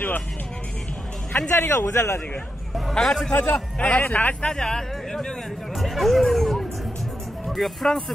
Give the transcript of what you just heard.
좋아. 한 자리가 모자라 지금. 다 같이 타자. 그래, 다 같이 타자. 여기가 프랑스.